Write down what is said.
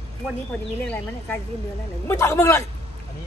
งวดนี้พอจะมีเลขอะไรไหมเนี่ยใกล้จะสิ้นเดือนแล้วไหน ไม่ต้องกับมึงเลย